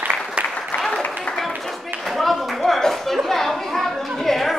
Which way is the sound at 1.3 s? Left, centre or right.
Left.